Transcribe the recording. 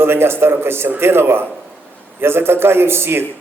Визволення Старокостянтинова, я закликаю всіх.